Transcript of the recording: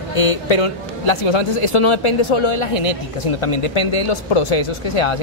Pero lastimosamente esto no depende solo de la genética, sino también depende de los procesos que se hacen.